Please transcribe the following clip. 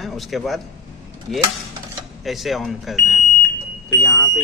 उसके बाद ये ऐसे ऑन करना है। तो यहाँ पे।